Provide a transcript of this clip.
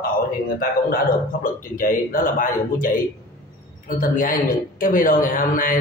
Tội thì người ta cũng đã được pháp luật trừng trị, đó là ba vụ của chị. Thành ra những cái video ngày hôm nay.